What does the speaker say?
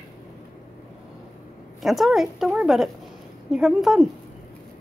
That's all right. Don't worry about it. You're having fun.